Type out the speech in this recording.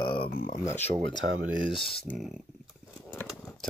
I'm not sure what time it is.